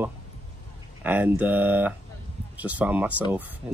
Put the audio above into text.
And just found myself in